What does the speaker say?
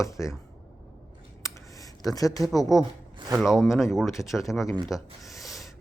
봤어요. 일단 테스트 해보고 잘 나오면은 이걸로 대체할 생각입니다.